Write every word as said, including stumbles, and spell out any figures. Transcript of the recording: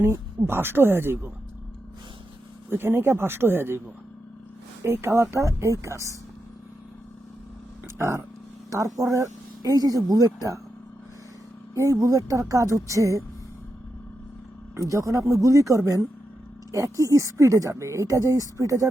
Vast হয়ে যাইব, ওইখানে গিয়ে ভাস্ট হয়ে যাইব। এই কালারটা এই কাজ। আর তারপরে এই যে যে বুলেটটা, এই বুলেটটার কাজ হচ্ছে যখন আপনি গুলি করবেন একই স্পিডে যাবে, এটা যে স্পিডে যাবে।